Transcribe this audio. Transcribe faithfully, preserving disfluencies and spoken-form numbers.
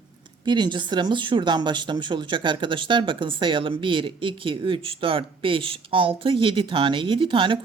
Birinci sıramız şuradan başlamış olacak arkadaşlar. Bakın sayalım. bir, iki, üç, dört, beş, altı, yedi tane. yedi tane.